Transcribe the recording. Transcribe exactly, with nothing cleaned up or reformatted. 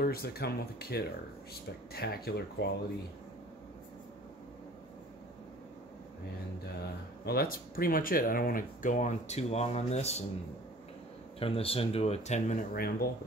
That come with the kit are spectacular quality. And uh, well, that's pretty much it. I don't want to go on too long on this and turn this into a ten minute ramble.